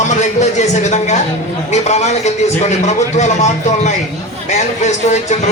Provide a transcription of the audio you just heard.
Regular చేసే విధంగా మీ ప్రణాళికలు తీసుకోండి. ప్రభుత్వాలు మారుతూ ఉన్నాయి. మేనిఫెస్టో ఇచ్చిన.